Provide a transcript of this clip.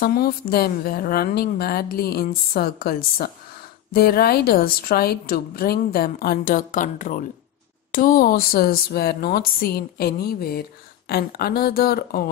Some of them were running madly in circles. Their riders tried to bring them under control. Two horses were not seen anywhere, and another